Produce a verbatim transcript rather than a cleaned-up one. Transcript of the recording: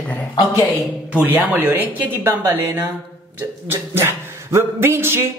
Ok, puliamo le orecchie di Bambalena. Già, già, già. Vinci?